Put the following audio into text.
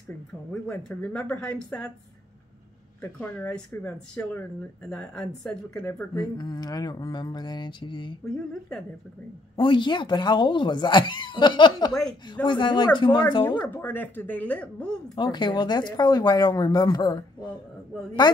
Cream cone. We went to, remember Heimstadt's? The corner ice cream on Schiller and on Sedgwick and Evergreen? I don't remember that, Auntie D. Well, you lived on Evergreen. Well, yeah, but how old was I? Oh, wait, wait. No, was I like 2 months old? You were born after they moved. Okay, well, that's probably why I don't remember. Well, by